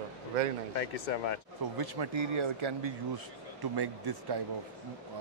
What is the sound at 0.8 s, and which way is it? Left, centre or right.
Speech, left.